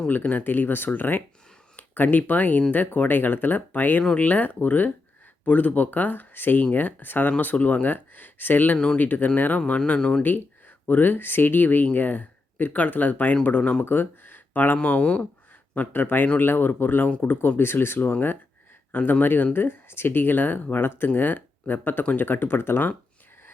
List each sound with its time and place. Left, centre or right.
0.1 s speech: left
6.6 s speech: left
10.0 s speech: left
10.2 s speech: left
13.6 s speech: left
13.8 s speech: left
14.8 s speech: left
15.9 s speech: left
17.6 s speech: left
18.9 s speech: left
19.5 s speech: left